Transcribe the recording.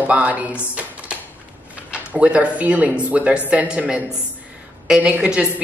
Bodies, with our feelings, with our sentiments. And it could just